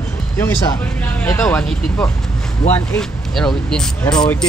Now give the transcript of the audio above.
Yung isa, Ito, 1.8 din po. 1.8. Heroic din. Heroic din.